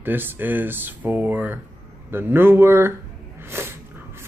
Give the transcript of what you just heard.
This is for the Neewer.